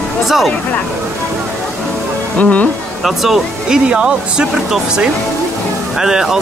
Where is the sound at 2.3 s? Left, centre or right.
Left.